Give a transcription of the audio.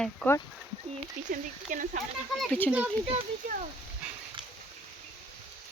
কর। কি, পিছন দিক থেকে না সামনের দিক থেকে? পিছন দিক থেকে।